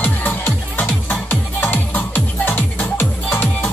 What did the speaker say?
(no speech)